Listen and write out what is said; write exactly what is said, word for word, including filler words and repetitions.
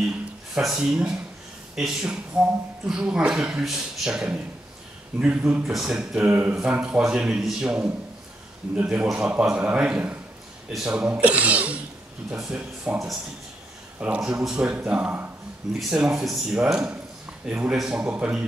Fascine et surprend toujours un peu plus chaque année. Nul doute que cette vingt-troisième édition ne dérogera pas à la règle et sera donc aussi tout à fait fantastique. Alors je vous souhaite un, un excellent festival et vous laisse en compagnie.